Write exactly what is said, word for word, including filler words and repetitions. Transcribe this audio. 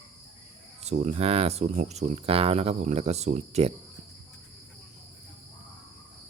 ศูนย์ห้า ศูนย์หก ศูนย์เก้า นะครับผมแล้วก็ ศูนย์เจ็ด